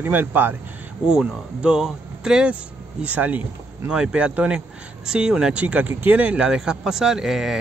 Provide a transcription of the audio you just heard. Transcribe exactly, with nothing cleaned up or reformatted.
Primer par. Uno, dos, tres y salimos. No hay peatones. Sí, una chica que quiere, la dejas pasar. Eh,